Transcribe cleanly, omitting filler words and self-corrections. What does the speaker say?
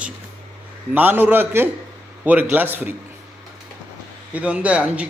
400 ரூபாய்க்கு ஒரு class free. இது வந்து 5.